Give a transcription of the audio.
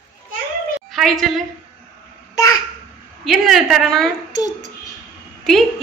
Hi சொல்லு. என்ன தரணும்? டீ.